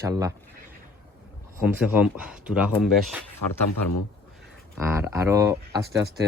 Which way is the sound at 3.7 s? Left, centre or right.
Left.